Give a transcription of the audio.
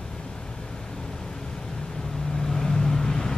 (no speech)